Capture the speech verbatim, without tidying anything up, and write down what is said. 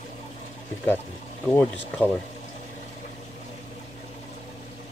You've got the gorgeous color.